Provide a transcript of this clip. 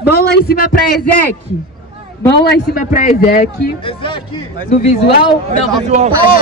Mão lá em cima pra Ezek. Mão lá em cima pra Ezek. No visual? Não, visual.